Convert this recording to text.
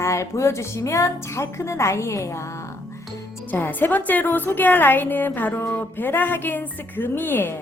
잘 보여주시면 잘 크는 아이예요. 자, 세 번째로 소개할 아이는 바로 베라 하겐스 금이에요.